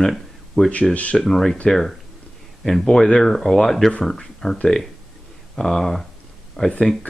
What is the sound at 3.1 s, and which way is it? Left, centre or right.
Speech, centre.